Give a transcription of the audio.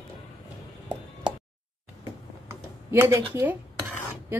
ये देखिए, ये।